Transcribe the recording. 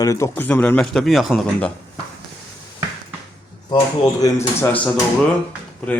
9 nömrəli məktəbin yaxınlığında. Daxil olduq evimizin içərisinə doğru. Bura.